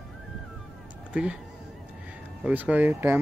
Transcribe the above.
ठीक है। अब इसका ये टाइम।